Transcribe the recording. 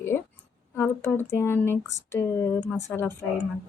ಅಲ್ಪಡ್ದ್ ಯಾನ್ next masala fry.